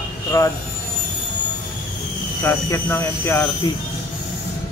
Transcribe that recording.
Rod. Gasket ng MTRP.